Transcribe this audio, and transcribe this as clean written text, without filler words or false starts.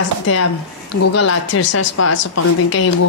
Google a thil search pa chu pang ding kahi.